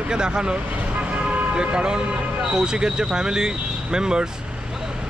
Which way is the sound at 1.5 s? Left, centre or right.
Right.